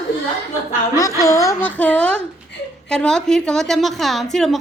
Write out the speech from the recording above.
มะเขือ มะเขือ กันว่าผิดกันว่าแต่มะขาม ชื่อมะ